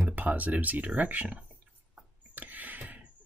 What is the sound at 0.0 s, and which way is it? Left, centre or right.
Speech, right.